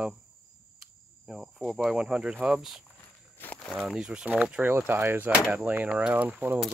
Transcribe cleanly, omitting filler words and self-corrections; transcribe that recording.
You know, 4x100 hubs. These were some old trailer tires I had laying around. One of them's